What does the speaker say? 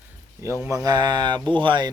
Yung mga buhay.